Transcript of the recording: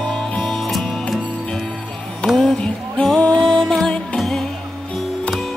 Will you know my name?